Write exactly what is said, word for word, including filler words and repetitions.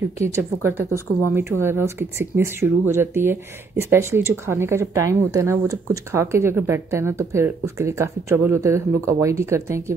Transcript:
क्योंकि जब वो करता है तो उसको वॉमिट वगैरह, उसकी सिकनेस शुरू हो जाती है। स्पेशली जो खाने का जब टाइम होता है ना, वो जब कुछ खा के जब बैठता है ना, तो फिर उसके लिए काफ़ी ट्रबल होता है। तो हम लोग अवॉइड ही करते हैं कि।